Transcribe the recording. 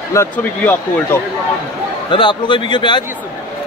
मतलब अच्छो बिक गयो आपको उल्टो। दादा, आप लोग का बिक गयो प्याज ये सब?